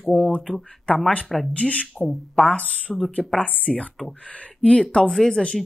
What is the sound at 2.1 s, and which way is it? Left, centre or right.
Speech, centre.